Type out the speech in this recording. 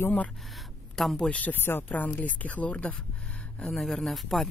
Юмор. Там больше все про английских лордов. Наверное, в пабе.